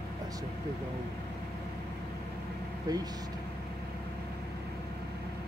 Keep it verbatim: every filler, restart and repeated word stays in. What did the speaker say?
That's a big old beast.